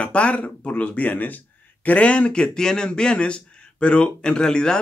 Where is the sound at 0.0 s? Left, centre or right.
Left.